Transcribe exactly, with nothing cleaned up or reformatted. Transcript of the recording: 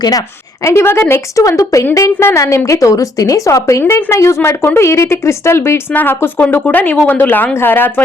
ಓಕೆನಾ? ಅಂಡ್ ಇವಾಗ ನೆಕ್ಸ್ಟ್ ಒಂದು ಪೆಂಡೆಂಟ್ ನ ನಾನು ನಿಮ್ಗೆ ತೋರಿಸ್ತೀನಿ. ಸೊ ಆ ಪೆಂಡೆಂಟ್ ನ ಯೂಸ್ ಮಾಡ್ಕೊಂಡು ಈ ರೀತಿ ಕ್ರಿಸ್ಟಲ್ ಬೀಡ್ಸ್ ನ ಹಾಕಿಸ್ಕೊಂಡು ಕೂಡ ನೀವು ಒಂದು ಲಾಂಗ್ ಹಾರ ಅಥವಾ.